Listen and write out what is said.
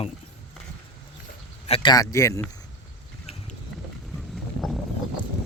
อากาศเย็น